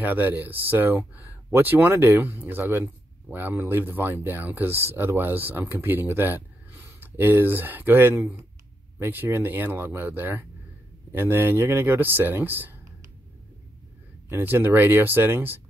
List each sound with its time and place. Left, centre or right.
0.0 s speech: right
14.3 s speech: right